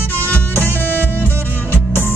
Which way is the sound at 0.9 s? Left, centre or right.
Left.